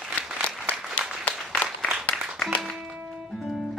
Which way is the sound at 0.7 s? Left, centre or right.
Left.